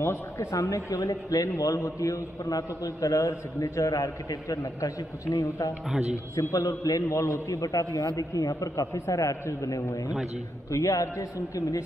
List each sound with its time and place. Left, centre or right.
0.0 s a man's voice: left
8.0 s a man's voice: left
8.9 s a man's voice: left